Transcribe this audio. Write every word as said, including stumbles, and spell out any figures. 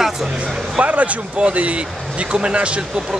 Parlaci un po' di, di come nasce il tuo prodotto.